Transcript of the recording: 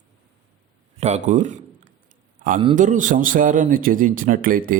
ఠాకూర్, అందరూ సంసారాన్ని త్యజించినట్లయితే